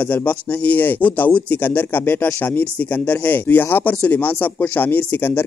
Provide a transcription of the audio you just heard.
फजल बख्श नहीं है, वो दाऊद सिकंदर का बेटा शामिर सिकंदर है। तो यहाँ पर सुलेमान साहब को शामिर सिकंदर।